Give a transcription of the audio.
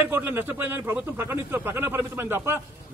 కోట్ల నష్టపోయిందని ప్రభుత్వం ప్రకటన పరిమితమైంది తప్ప.